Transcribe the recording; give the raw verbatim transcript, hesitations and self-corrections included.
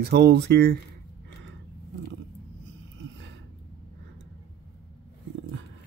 These holes here.